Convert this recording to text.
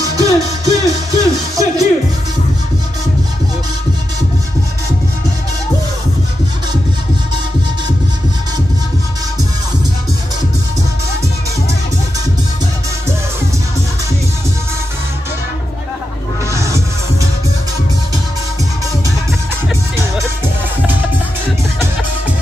2, 3, 4, 5.